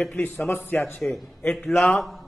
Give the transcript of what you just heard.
જેટલી સમસ્યા છે એટલા.